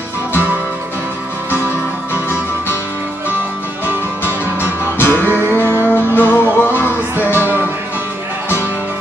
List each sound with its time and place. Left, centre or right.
4.6 s music: left